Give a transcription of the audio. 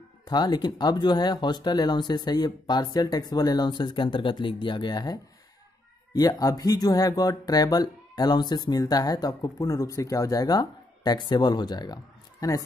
था, लेकिन अब जो है हॉस्टल अलाउंसेस है ये partial taxable allowances के अंतर्गत लिख दिया गया है। ये अभी जो है अगर ट्रैवल अलाउंसेस मिलता है तो आपको पूर्ण रूप से क्या हो जाएगा, टैक्सेबल हो जाएगा, है ना।